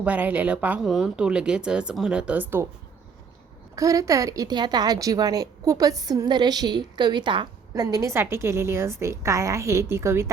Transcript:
उभा राहिलेलं पाहून तो लगेचच म्हणत असतो. खरं तर इथे आता जीवाने खूपच सुंदर अशी कविता नंदिनीसाठी केलेली असते. काय आहे ती कविता?